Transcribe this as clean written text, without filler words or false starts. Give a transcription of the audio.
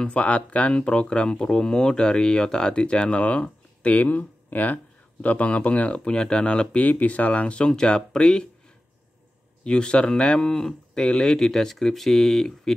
Manfaatkan program promo dari Yotaati Channel tim ya. Untuk abang-abang yang punya dana lebih bisa langsung japri username tele di deskripsi.